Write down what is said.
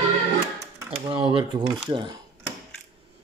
Ahí podemos ver que funciona.